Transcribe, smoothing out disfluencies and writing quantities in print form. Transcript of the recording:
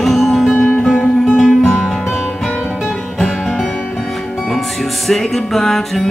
Once you say goodbye to me.